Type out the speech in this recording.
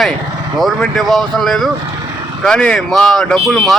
Government ఇవ్వవసరం లేదు, కానీ మా డబ్బులు మా.